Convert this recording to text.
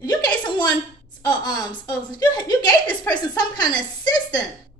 You gave someone, you gave this person some kind of assistance.